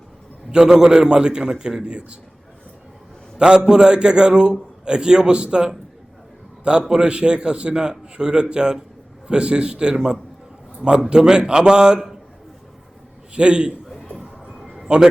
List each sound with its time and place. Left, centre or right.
0.5 s a man's voice: centre
3.3 s a man's voice: right
13.3 s a man's voice: right
14.8 s a man's voice: right